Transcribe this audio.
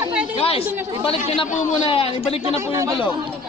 Guys, ibalik nyo na po muna yan. Ibalik nyo na po yung gulong.